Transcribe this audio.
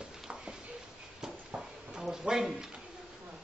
I was waiting.